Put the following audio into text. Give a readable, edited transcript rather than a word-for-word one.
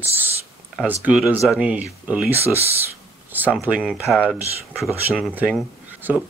It's as good as any Alesis sampling pad percussion thing. So